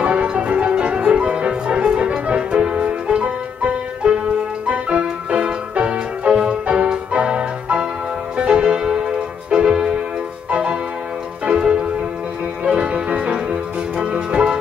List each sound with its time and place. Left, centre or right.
0.0 s music: right